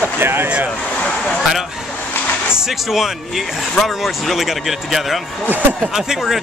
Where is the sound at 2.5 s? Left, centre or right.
Centre.